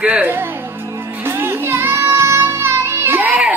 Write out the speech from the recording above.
Good. Yes!